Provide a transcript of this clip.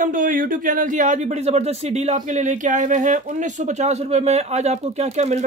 Welcome to YouTube channel जी। आज भी बड़ी ज़बरदस्त सी डील आपके लिए लेके आए हुए हैं। 1950 रुपये में आज आपको क्या क्या मिल रहा।